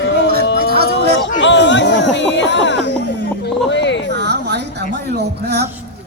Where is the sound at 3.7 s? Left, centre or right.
Left.